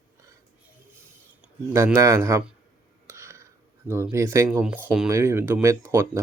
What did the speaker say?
ด้านหน้านะครับ ดูพี่เส้นคมๆเลยพี่ดูเม็ดผดนะ